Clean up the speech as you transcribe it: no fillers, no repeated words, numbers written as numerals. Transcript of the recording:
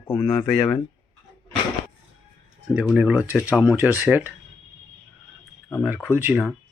কম দামে পেয়ে যাবেন। দেখুন, এগুলো হচ্ছে চামচের সেট, আমি আর খুলছি না।